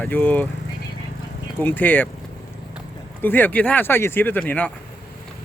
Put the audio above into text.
อยู่ กรุงเทพ กรุงเทพกีฬาซอย20เลยตัวนี้เนาะ